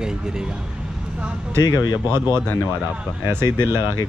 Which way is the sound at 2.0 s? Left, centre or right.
Right.